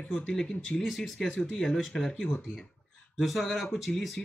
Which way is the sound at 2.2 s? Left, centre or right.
Left.